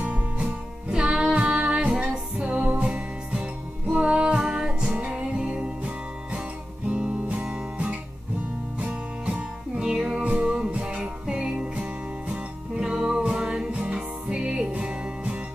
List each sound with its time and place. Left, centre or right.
0.0 s music: right
6.9 s music: right
8.7 s music: right
10.2 s music: right